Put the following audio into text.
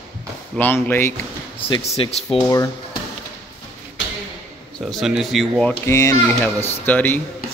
Long Lake 664. So as soon as you walk in, you have a study.